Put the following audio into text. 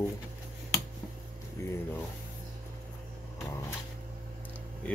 You know.